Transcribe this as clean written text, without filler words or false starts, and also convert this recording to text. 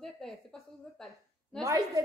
Você passou os detalhes. Nós Mais.